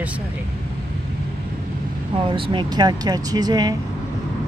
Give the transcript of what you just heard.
कैसा है और उसमें क्या क्या चीज़ें हैं।